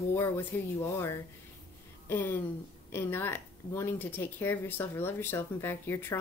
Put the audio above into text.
War with who you are and not wanting to take care of yourself or love yourself. In fact, you're